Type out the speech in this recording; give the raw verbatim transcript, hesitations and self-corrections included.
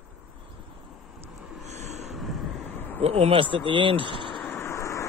We're almost at the end.